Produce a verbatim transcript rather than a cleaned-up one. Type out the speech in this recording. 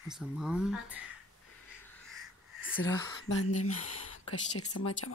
O zaman sıra bende mi? Kaç çeksem acaba?